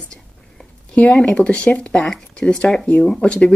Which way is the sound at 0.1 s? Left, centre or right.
Centre.